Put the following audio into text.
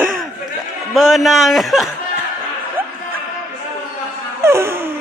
Benang.